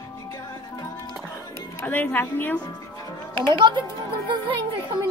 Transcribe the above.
Are they attacking you? Oh my god, the things are coming.